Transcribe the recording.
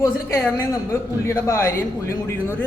ബോസിൽ കയറുന്നതിന് മുമ്പ് പുള്ളിയുടെ ഭാര്യയും പുള്ളിയും കൂടി ഇരുന്ന ഒരു